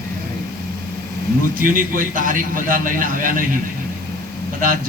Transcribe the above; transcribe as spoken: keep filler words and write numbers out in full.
મૃત્યુની કોઈ તારીખ બધા લઈને આવ્યા નહીં. કદાચ.